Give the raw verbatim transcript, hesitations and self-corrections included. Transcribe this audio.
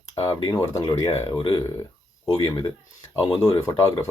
அப்படின்னு ஒருத்தங்களுடைய ஒரு ஓவியம் இது. அவங்க வந்து ஒரு ஃபோட்டோகிராஃபர்.